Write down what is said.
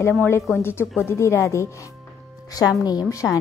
മോളെ കൊഞ്ചിച്ചു കൊതി തീരാതെ ഷംനയും.